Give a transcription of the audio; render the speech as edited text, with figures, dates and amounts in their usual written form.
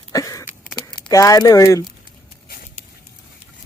काय नाही होईल.